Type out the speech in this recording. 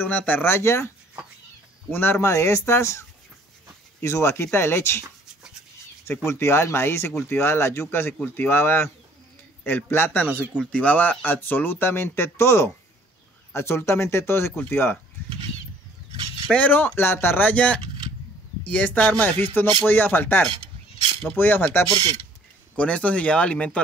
Una atarraya, un arma de estas y su vaquita de leche. Se cultivaba el maíz, se cultivaba la yuca, se cultivaba el plátano, se cultivaba absolutamente todo. Absolutamente todo se cultivaba. Pero la atarraya y esta arma de fisto no podía faltar. No podía faltar porque con esto se llevaba alimento a